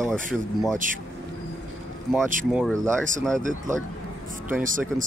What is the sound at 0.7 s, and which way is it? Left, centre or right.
Speech, right.